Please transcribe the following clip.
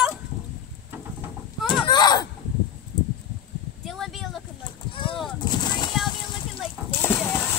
Dylan be looking like, oh. Brielle be looking like, oh yeah.